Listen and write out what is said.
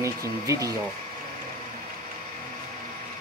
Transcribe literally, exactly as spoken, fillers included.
Making video.